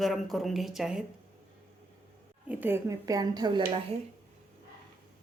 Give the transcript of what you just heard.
गरम करून घ्यायचे आहेत. इथे एक मी पॅन ठेवलेला आहे.